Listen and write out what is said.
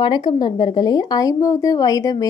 வணக்கம் நண்பர்களே. 50 வயது.